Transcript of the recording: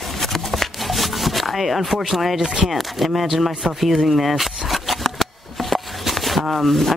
Unfortunately, I just can't imagine myself using this. I